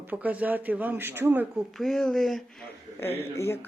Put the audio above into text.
Показати вам, що ми купили, як.